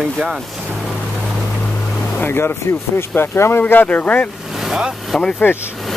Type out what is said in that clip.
St. John's. I got a few fish back there. How many we got there, Grant? Huh? How many fish?